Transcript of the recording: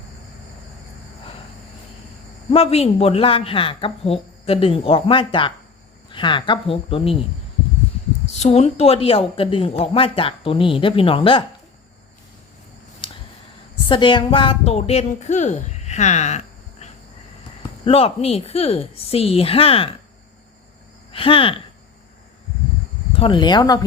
มาวิ่งบนล่าง5กับ6กระดึงออกมาจาก5กับ6ตัวนี้0ตัวเดียวกระดึงออกมาจากตัวนี้เด้อพี่น้องเด้อ แสดงว่าตัวเด่นคือ5รอบนี้คือ4 5 5ท่อนแล้วเนาะ